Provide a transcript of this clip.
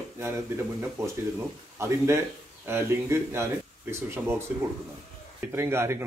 ഞാൻ ഇതിന്റെ മുന്നേ പോസ്റ്റ് ചെയ്തിരുന്നു. അതിന്റെ ലിങ്ക് ഞാൻ ഡിസ്ക്രിപ്ഷൻ ബോക്സിൽ കൊടുക്കുന്നതാണ്. ഇത്രയും കാര്യങ്ങൾ.